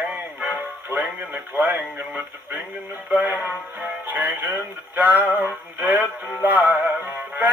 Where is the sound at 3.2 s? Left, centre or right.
Right.